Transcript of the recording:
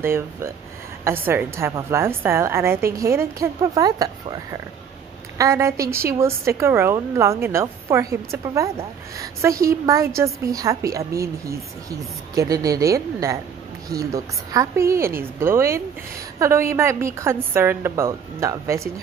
Live a certain type of lifestyle, and I think Hayden can provide that for her. And I think she will stick around long enough for him to provide that. So he might just be happy. I mean, he's getting it in and he looks happy and he's glowing. Although he might be concerned about not vetting.